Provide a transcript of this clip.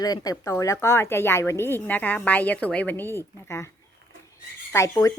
ริญเติบโตแล้วก็จะใหญ่กว่านี้อีกนะคะ ใบจะสวยกว่านี้อีกนะคะ ใส่ปุ๋ย